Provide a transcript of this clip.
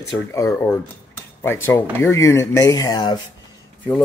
Or right, so your unit may have, if you look.